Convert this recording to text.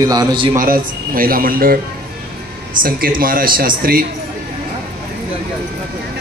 लहानुजी महाराज महिला मंडळ, संकेत महाराज शास्त्री.